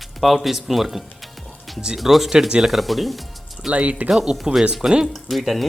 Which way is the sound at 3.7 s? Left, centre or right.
Right.